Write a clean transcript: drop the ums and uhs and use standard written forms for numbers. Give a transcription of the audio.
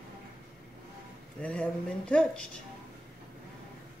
That haven't been touched.